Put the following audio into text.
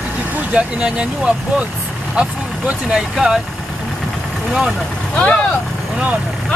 Ikikuja inanyanyua boats, afu boat inaikaa, unaona? Oh. Yeah, unaona?